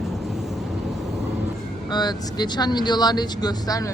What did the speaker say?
Evet, geçen videolarda hiç göstermemiştim.